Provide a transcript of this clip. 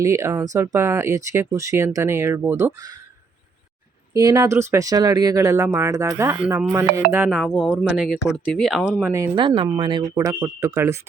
ಸ್ವಲ್ಪ ಹೆಚ್ಚಿಗೆ ಖುಷಿ ಅಂತಲೇ ಹೇಳ್ಬೋದು. ಏನಾದರೂ ಸ್ಪೆಷಲ್ ಅಡುಗೆಗಳೆಲ್ಲ ಮಾಡಿದಾಗ ನಮ್ಮ ಮನೆಯಿಂದ ನಾವು ಅವ್ರ ಮನೆಗೆ ಕೊಡ್ತೀವಿ, ಅವ್ರ ಮನೆಯಿಂದ ನಮ್ಮ ಮನೆಗೂ ಕೂಡ ಕೊಟ್ಟು ಕಳಿಸ್ತಾರೆ.